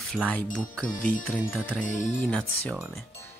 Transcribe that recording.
Flybook V33 in azione.